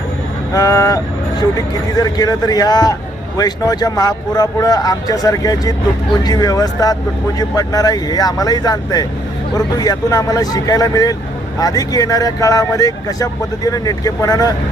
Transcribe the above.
शेवटी किती जर केलं तर ह्या वैष्णवाच्या महापुरापुढं आमच्यासारख्याची तुटपुंजी व्यवस्था तुटपुंजी पडणार आहे हे आम्हालाही जाणतं आहे, परंतु यातून आम्हाला शिकायला मिळेल अधिक येणाऱ्या काळामध्ये कशा पद्धतीनं नेटकेपणानं.